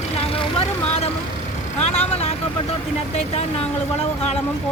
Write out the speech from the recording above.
நாங்கள் ஒவ்வொரு மாதமும் காணாமல் ஆக்கப்பட்டோர் தினத்தை தான் நாங்கள் இவ்வளவு காலமும்.